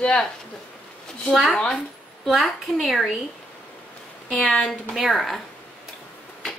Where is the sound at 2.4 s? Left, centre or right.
Centre.